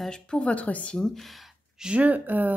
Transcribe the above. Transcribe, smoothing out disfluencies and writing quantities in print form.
Pour votre signe, je